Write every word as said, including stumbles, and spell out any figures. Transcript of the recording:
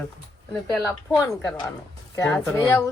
અને પેલા ફોન કરવાનો કે આજ વહી આવું.